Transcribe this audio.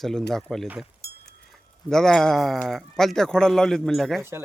चलून दाखवाले तर दादा पालत्या खोडाला लावलेत म्हणल्या काय?